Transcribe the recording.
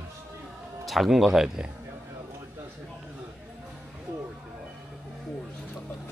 작은 거 사야 돼.